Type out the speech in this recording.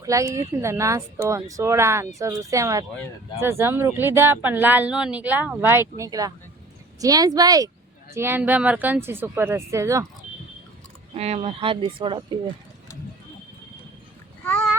લાગી ગઈ છે ને તો નાસ્તો ને સોડા ને શરૂ છે અમારે. તો જમરૂખ લીધા પણ લાલ નો નીકળ્યા, વ્હાઈટ નીકળ્યા. જીયાંશભાઈ, જીયાનભાઈ અમારે કંચી સુપર જ છે. જો, એ અમારે હાદી સોડા પીવે.